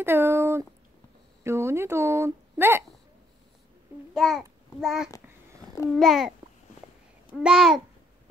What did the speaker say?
돈, 윤희돈, 네! 네. 네. 네. 네.